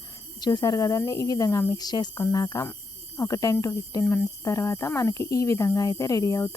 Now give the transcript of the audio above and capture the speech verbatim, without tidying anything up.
చూసారు కదండి, ఈ విధంగా మిక్స్ చేసుకున్నాక ఒక ten to fifteen minutes తర్వాత మనకి ఈ విధంగా అయితే రెడీ అవుతుంది.